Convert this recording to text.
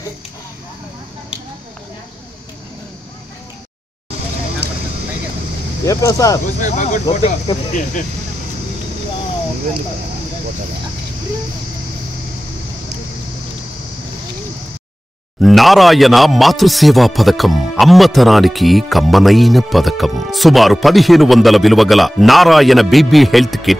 ఏ ప్రసాద్? నారాయణ మాతృసేవా పథకం అమ్మతనానికి కమ్మనైన పథకం. సుమారు 1500 విలువ గల నారాయణ BB health kit.